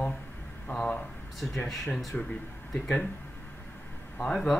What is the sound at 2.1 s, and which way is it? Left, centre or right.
Speech, left.